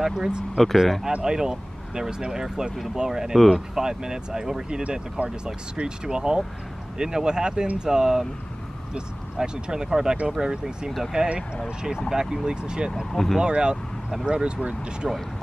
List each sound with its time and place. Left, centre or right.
0.0 s speech: centre
0.7 s speech: centre
1.2 s speech: centre
9.4 s speech: centre
13.1 s speech: centre
13.4 s speech: right